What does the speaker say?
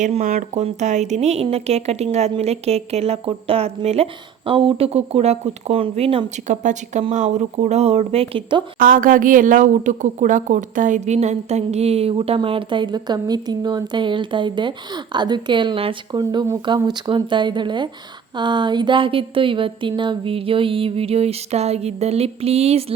ಮಾಡ್ಕೊತಾ ಇದ್ದೀನಿ. ಇನ್ನು ಕೇಕ್ ಕಟಿಂಗ್ ಆದಮೇಲೆ, ಕೇಕ್ ಎಲ್ಲ ಕೊಟ್ಟು ಆದಮೇಲೆ ಊಟಕ್ಕೂ ಕೂಡ ಕುತ್ಕೊಂಡ್ವಿ. ನಮ್ಮ ಚಿಕ್ಕಪ್ಪ ಚಿಕ್ಕಮ್ಮ ಅವರು ಕೂಡ ಹೊರಡಬೇಕಿತ್ತು, ಹಾಗಾಗಿ ಎಲ್ಲ ಊಟಕ್ಕೂ ಕೂಡ ಕೊಡ್ತಾ ಇದ್ವಿ. ನನ್ನ ತಂಗಿ ಊಟ ಮಾಡ್ತಾ ಇದ್ಲು, ಕಮ್ಮಿ ತಿನ್ನು ಅಂತ ಹೇಳ್ತಾ ಇದ್ದೆ, ಅದಕ್ಕೆ ಅಲ್ಲಿ ನಾಚ್ಕೊಂಡು ಮುಖ ಮುಚ್ಕೊತಾ ಇದ್ದಾಳೆ. ಇದಾಗಿತ್ತು ಇವತ್ತಿನ ವಿಡಿಯೋ. ಈ ವಿಡಿಯೋ ಇಷ್ಟ ಆಗಿದ್ದಲ್ಲಿ ಪ್ಲೀಸ್.